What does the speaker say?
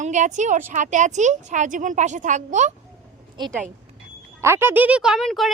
সঙ্গে আছি, ওর সাথে আছি, সারা জীবন পাশে থাকবো, এটাই। একটা দিদি কমেন্ট করে।